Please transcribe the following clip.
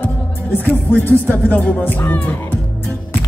Est-ce que vous pouvez tous taper dans vos mains, s'il vous plaît?